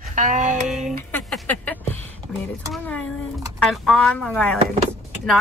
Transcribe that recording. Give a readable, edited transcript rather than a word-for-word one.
Hi. Made it to Long Island. I'm on Long Island, not